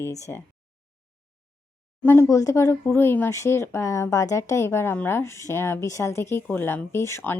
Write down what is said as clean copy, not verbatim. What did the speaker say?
দিয়েছে। মানে বলতে পারো পুরো এই মাসের বাজারটা এবার আমরা বিশাল থেকেই করলাম। বেশ অনেক।